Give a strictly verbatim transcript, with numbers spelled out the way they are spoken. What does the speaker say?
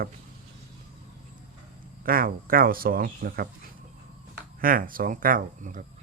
เก้าเก้าสองนะครับ ห้าสองเก้านะครับ